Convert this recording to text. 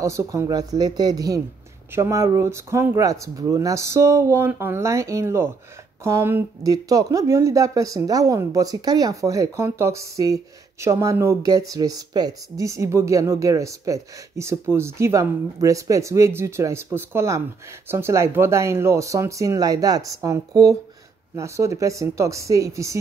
Also congratulated him. Chioma wrote, "Congrats, bro." Na so one online in-law come dey talk. Not be only that person, that one, but he carry am for head, come talk say Chioma no get respect. This Igbo girl no get respect. He suppose give am respect wey due to am. He suppose call am something like brother-in-law or something like that, uncle. Na so the person talk say if you see.